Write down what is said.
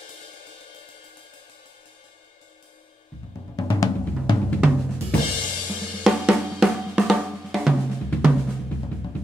(no speech)